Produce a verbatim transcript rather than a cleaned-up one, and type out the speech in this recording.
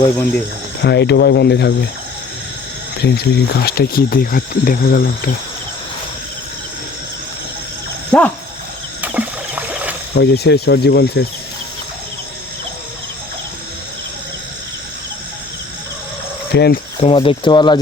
বন্দি। হ্যাঁ, এই ডোবায় বন্দি থাকবে। ফ্রেন্ডস, ওই গাছটা কি দেখা দেখা গেল একটা। ওই যে শেষ, ওর জীবন শেষ। ফ্রেন্ডস, তোমরা দেখতে পারলা।